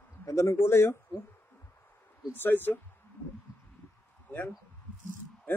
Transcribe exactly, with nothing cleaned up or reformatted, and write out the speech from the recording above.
Ganda ng kulay, oh. Oh. Good size, oh. Ayan. Ayan.